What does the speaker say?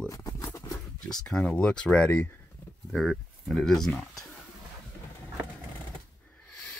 Just kind of looks ratty there, and it is not.